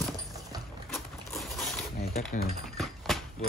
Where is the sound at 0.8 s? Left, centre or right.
Centre.